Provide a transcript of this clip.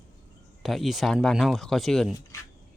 ถ้าอีสานบ้านเฮาเขาสิเอิ้น